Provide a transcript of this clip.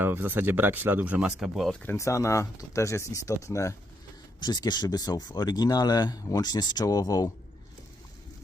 W zasadzie brak śladów, że maska była odkręcana, to też jest istotne. Wszystkie szyby są w oryginale, łącznie z czołową.